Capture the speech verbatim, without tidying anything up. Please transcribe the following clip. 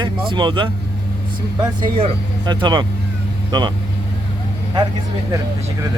Simav'da. Ben seviyorum. Ha, tamam. Tamam. Herkesi beklerim. Teşekkür ederim.